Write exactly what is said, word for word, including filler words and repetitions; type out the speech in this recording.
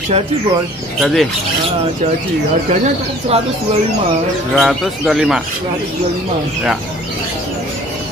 Jadi, Bos. Jadi. Ah, jadi harganya cukup seratus dua puluh lima. seratus dua puluh lima. seratus dua puluh lima. Ya.